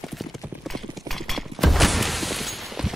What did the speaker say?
(no speech)